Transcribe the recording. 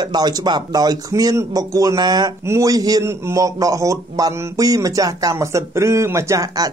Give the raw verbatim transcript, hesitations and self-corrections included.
ដោយច្បាប់ ដោយគ្មានបុគ្គលណាមួយហ៊ានមកដកហូតប័ណ្ណពីម្ចាស់កម្មសិទ្ធិឬម្ចាស់អ